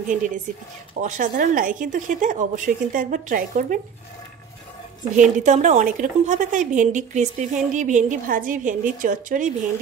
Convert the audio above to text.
ভেন্ডি রেসিপি। অসাধারণ লাগে কিন্তু খেতে, অবশ্যই কিন্তু একবার ট্রাই করবেন। ভেন্ডি তো আমরা অনেক রকমভাবে খাই, ভেন্ডি ক্রিসপি ভেন্ডি, ভেন্ডি ভাজি, ভেন্ডি চচ্চড়ি, ভেন্ডি।